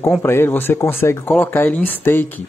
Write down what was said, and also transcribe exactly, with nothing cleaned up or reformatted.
Compra ele, você consegue colocar ele em stake.